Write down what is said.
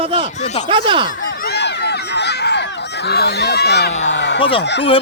가자. 가자. 출발했다. 가자. 너 왜?